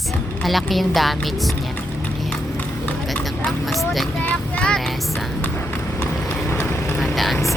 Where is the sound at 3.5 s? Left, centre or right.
Centre.